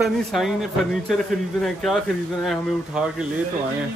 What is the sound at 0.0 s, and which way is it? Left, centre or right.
Speech, centre.